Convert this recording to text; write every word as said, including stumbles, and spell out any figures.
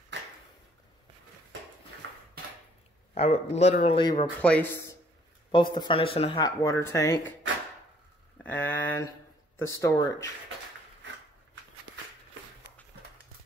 I would literally replace both the furnace and the hot water tank and the storage.